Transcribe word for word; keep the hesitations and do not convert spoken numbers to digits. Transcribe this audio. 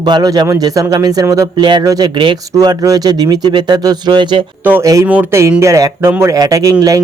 ভালো, যেমন জেসন কামিন্সের মতো প্লেয়ার রয়েছে, গ্রেগ স্টুয়ার্ট রয়েছে, দিমিত্রি পেত্রাতোস রয়েছে। তো এই মুহূর্তে ইন্ডিয়ার এক নম্বর অ্যাটাকিং লাইন।